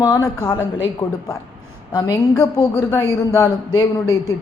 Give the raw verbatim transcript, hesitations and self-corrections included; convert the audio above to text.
காலங்களை கொடுப்பார். நாம் எங்கே போகிறதா இருந்தாலும் தேவனுடைய திட்டம்.